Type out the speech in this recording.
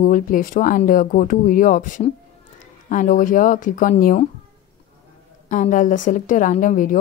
Google Play Store and go to video option, and over here click on new, and I'll select a random video.